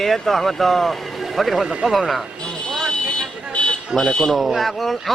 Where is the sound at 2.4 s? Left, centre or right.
Left.